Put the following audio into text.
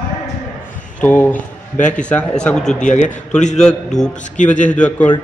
तो बैक हिस्सा ऐसा कुछ जो दिया गया, थोड़ी सी जो है धूप की वजह से जो है।